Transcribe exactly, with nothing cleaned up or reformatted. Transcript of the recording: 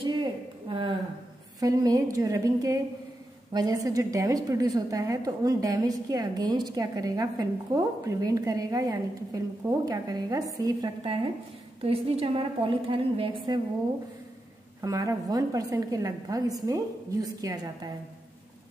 Film में जो rubbing के वजह से जो डैमेज प्रोड्यूस होता है तो उन डैमेज के अगेंस्ट क्या करेगा, फिल्म को प्रिवेंट करेगा, यानी कि फिल्म को क्या करेगा, सेफ रखता है। तो इसलिए जो हमारा पॉलीथाइलिन वैक्स है वो हमारा वन परसेंट के लगभग इसमें यूज़ किया जाता है।